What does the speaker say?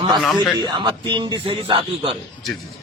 আমার তিনটি ছেলে চাকরি করে। জি জি।